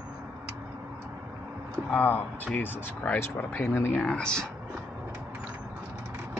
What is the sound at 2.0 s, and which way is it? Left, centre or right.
Speech, left.